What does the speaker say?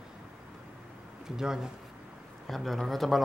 สุดยอดครับ เดี๋ยวเราก็จะมา